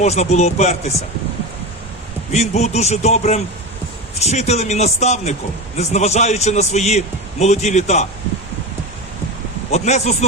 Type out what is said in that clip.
Можна було опертися. Він був дуже добрим вчителем і наставником, незважаючи на свої молоді літа. Одне з основних